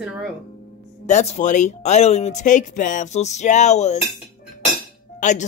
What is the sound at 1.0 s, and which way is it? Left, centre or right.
Speech, left.